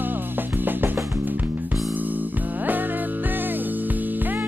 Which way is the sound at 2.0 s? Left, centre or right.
Right.